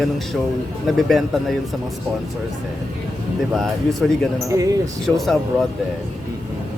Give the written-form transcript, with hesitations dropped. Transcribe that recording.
Ganung show, nabebenta na yun sa mga sponsors eh. 'Di ba? Usually ganun ang show sa abroad eh.